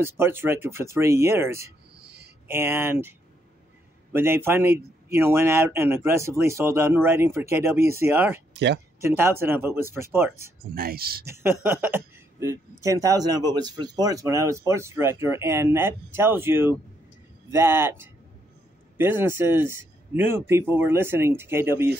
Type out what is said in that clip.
Sports director for 3 years, and when they finally, you know, went out and aggressively sold underwriting for KWCR, 10,000 of it was for sports. Oh, nice. 10,000 of it was for sports when I was sports director, and that tells you that businesses knew people were listening to KWCR.